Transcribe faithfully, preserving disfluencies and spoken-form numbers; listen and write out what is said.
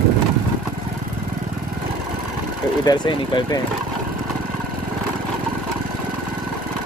तो इधर से ही निकलते हैं।